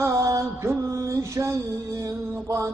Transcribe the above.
كل شيء قدير.